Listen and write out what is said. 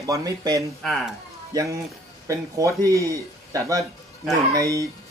บอลไม่เป็น ยังเป็นโค้ชที่จัดว่าหนึ่งใน